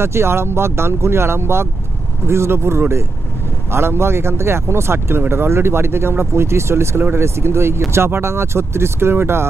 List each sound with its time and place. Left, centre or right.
0.0 s speech: right